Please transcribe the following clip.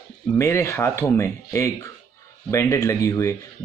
मेरे हाथों में एक बैंडेड लगी हुई।